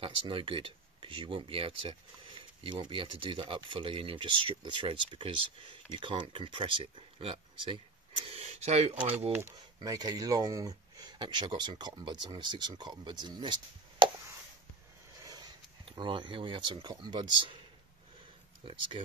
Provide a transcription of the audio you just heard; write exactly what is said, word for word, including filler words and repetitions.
That's no good, because you won't be able to you won't be able to do that up fully, and you'll just strip the threads because you can't compress it. Look, see? So I will make a long, actually I've got some cotton buds. I'm gonna stick some cotton buds in this. Right, here we have some cotton buds. Let's go.